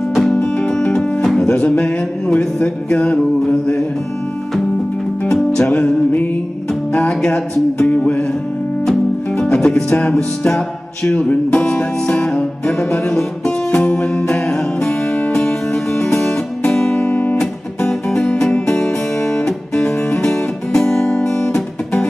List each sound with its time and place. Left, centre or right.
0.2 s music: centre
1.5 s speech: centre
2.9 s music: centre
5.7 s speech: left
7.1 s music: centre
9.4 s music: centre
11.1 s speech: left
11.7 s music: centre
17.1 s guitar: left
17.4 s music: centre